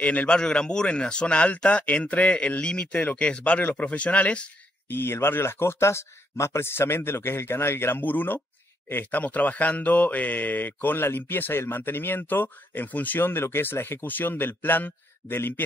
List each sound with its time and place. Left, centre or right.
0.0 s speech: left
4.8 s speech: left